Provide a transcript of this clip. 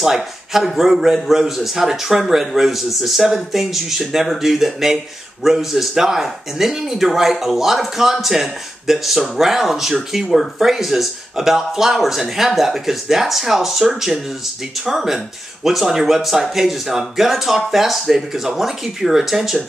Like how to grow red roses, how to trim red roses, the 7 things you should never do that make roses die. And then you need to write a lot of content that surrounds your keyword phrases about flowers and have that, because that's how search engines determine what's on your website pages. Now, I'm going to talk fast today because I want to keep your attention.